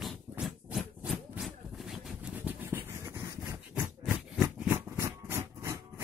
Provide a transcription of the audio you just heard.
Российская.